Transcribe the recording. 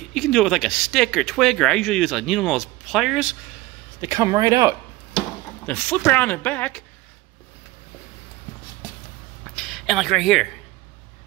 You can do it with like a stick or twig, or I usually use like needle nose pliers. They come right out. Then flip it on the back, and like right here.